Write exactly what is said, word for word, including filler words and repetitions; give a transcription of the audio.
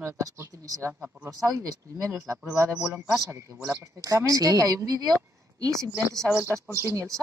El transportín y se lanza por los aires. Primero es la prueba de vuelo en casa de que vuela perfectamente, Sí. que hay un vídeo, y simplemente se abre el transportín y el